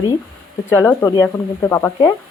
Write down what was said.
তো চলো তরি এখন কিন্তু পাপাকে।